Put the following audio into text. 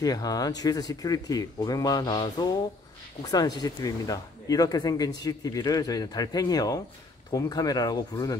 한 GS 시큐리티 500만원 화소 국산 CCTV입니다. 이렇게 생긴 CCTV를 저희는 달팽이형 돔 카메라라고 부르는데.